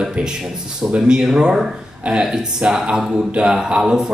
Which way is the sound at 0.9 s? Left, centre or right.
Centre.